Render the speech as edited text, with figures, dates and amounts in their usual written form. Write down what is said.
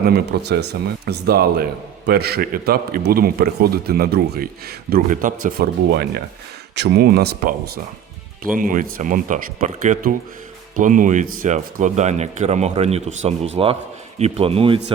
Процесами здали перший етап і будемо переходити на другий. Другий етап — це фарбування. Чому у нас пауза? Планується монтаж паркету, планується вкладання керамограніту в санвузлах і планується